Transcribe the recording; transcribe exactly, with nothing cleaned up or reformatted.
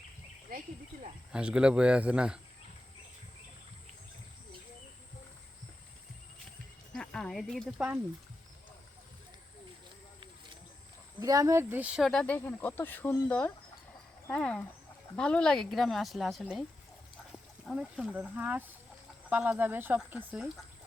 হাঁসগুলা বয়ে আছে না? হ্যাঁ, এদিকে তো পানি। গ্রামের দৃশ্যটা দেখেন কত সুন্দর। হ্যাঁ, ভালো লাগে গ্রামে আসলে, আসলে অনেক সুন্দর। হাঁস পালা যাবে সব কিছুই।